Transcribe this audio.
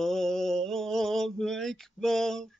Allahu Ekber.